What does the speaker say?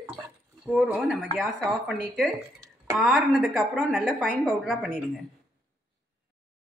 போகிறோம். நம்ம case of பண்ணிவிட்டு ஆறுனதுக்கப்புறம் நல்லா ஃபைன் பவுடராக பண்ணிடுங்க.